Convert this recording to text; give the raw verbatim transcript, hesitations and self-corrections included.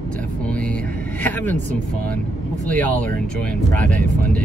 Definitely having some fun. Hopefully y'all are enjoying Friday Fun Day.